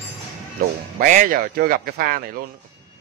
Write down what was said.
Đủ bé giờ chưa gặp cái pha này luôn.